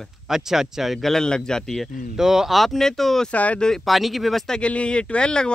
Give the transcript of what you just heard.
अच्छा, गलन लग जाती है। तो आपने तो शायद पानी की व्यवस्था के लिए ये ट्यूबवेल लगवा।